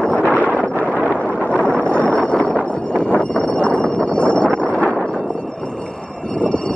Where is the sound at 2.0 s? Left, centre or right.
Left.